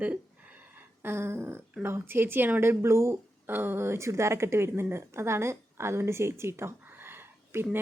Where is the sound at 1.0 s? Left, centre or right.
Right.